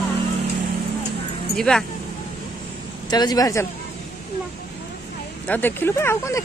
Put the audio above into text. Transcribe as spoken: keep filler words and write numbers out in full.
ଯିବା, ଚାଲ ଯିବା, ଚାଲ। ଆଉ ଦେଖିଲୁ ବା, ଆଉ କଣ?